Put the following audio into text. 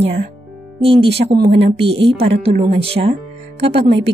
Niya. Ni hindi siya kumuha ng PA para tulungan siya kapag may